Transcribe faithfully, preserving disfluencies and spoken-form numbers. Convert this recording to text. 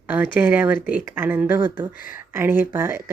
चेहऱ्यावरती एक आनंद होतो. आणि हे पहा.